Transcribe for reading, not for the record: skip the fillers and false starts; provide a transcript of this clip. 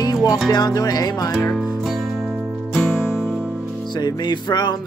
E, walk down to an A minor. Save me from.